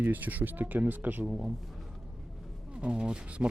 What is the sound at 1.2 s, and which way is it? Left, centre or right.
Speech, centre.